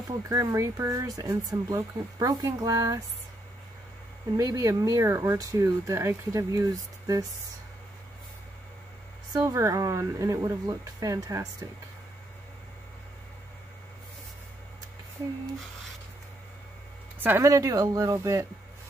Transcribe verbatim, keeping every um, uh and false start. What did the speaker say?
Couple Grim Reapers and some broken, broken glass and maybe a mirror or two that I could have used this silver on and it would have looked fantastic. Okay. So I'm going to do a little bit.